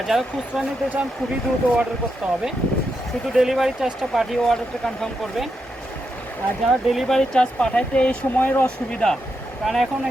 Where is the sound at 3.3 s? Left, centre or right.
Centre.